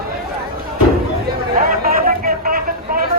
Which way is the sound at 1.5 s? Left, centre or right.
Right.